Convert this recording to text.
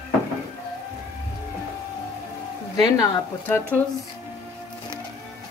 Then our potatoes.